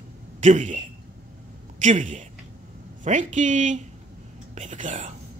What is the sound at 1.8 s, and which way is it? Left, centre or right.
A woman's voice, right.